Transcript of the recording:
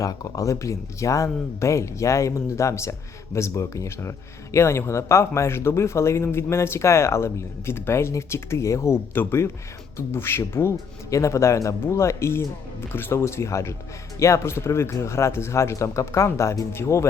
Жако. Але, блін, я Бель, я йому не дамся. Без бою, звісно ж. Я на нього напав, майже добив, але він від мене втікає. Але, блін, від Бель не втікти, я його добив. Тут був ще Бул. Я нападаю на Була і використовую свій гаджет. Я просто привик грати з гаджетом капкан, да, він фіговий.